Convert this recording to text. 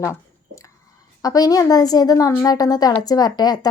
അപ്പോൾ ഇനി എന്താണെന്ന് വെച്ചാൽ ഇത് നന്നായിട്ടൊന്ന് തിളച്ച് വരട്ടെ.